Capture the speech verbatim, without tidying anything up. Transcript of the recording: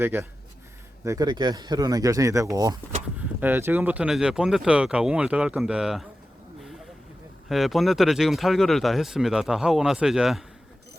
되게 네, 그렇게 회로는 결성이 되고, 예, 지금부터는 이제 본네트 가공을 들어갈 건데, 예, 본네트를 지금 탈거를 다 했습니다. 다 하고 나서 이제.